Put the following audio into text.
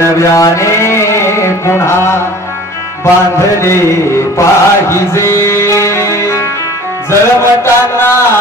नव्याने पुन्हा बांधले पाहिजे. जळमटांना.